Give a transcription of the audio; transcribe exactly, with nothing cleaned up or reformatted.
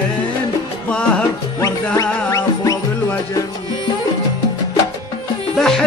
ظاهر وردها فوق الوجن.